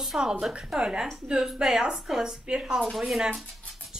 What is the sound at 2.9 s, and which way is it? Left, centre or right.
Speech, centre.